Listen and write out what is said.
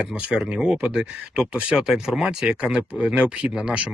Атмосферні опади, тобто вся та інформація, яка необхідна нашим.